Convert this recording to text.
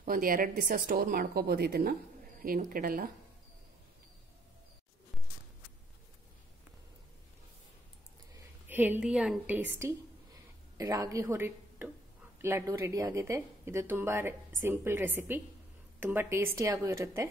ಒಂದು 2 ದಿವಸ ಸ್ಟೋರ್ ಮಾಡ್ಕೋಬೋದು ಇದನ್ನು, ಏನು ಕೆಡಲ್ಲ. Healthy and tasty ragi ಹುರಿಟ್ಟು laddu ರೆಡಿಯಾಗಿದೆ. ಇದು ತುಂಬ ಸಿಂಪಲ್ ರೆಸಿಪಿ, ತುಂಬ ಟೇಸ್ಟಿಯಾಗೂ ಇರುತ್ತೆ.